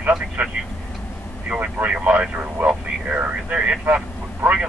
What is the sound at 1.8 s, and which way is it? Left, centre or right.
Speech, right.